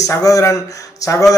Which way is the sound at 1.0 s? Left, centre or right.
Left.